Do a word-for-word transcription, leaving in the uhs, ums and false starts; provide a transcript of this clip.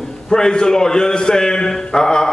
Praise the Lord. You understand? Uh,